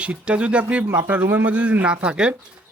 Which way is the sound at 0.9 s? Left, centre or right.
Right.